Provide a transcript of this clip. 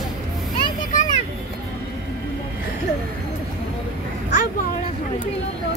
আর।